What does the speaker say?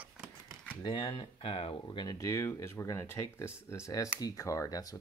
Then what we're going to do is we're going to take this SD card. That's what